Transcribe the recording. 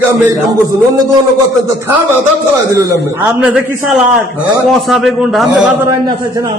আমি এই কাম করছেন, অন্য তো অন্য কথা তো থাম আধার থালা দিল আপনি। আপনি যে কি চালাক, হ্যাঁ? পচা বেগুন আপনি বাজারে আইনা চাইছেন।